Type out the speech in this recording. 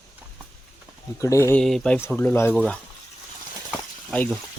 इकडे पाईप सोडलेलो आहे बघा. ऐक.